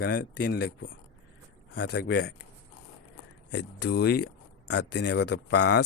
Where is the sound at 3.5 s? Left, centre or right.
Left.